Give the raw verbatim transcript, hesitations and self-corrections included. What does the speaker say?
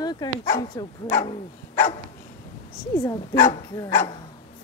Look, aren't you so pretty? She's a big girl.